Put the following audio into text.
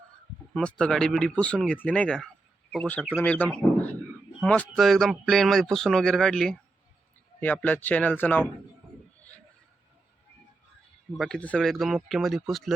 मस्त गाडी बिडी पुसून घेतली नाही का? बघू शकता तुम्ही, एकदम मस्त एकदम प्लेनमध्ये पुसून वगैरे काढली. हे आपल्या चॅनलचं नाव. बाकीचं सगळं एकदम ओकेमध्ये पुसलं.